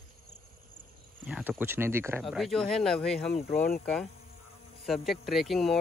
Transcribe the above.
यहाँ तो कुछ नहीं दिख रहा है। अभी जो है ना भाई, हम ड्रोन का subject trekking mode.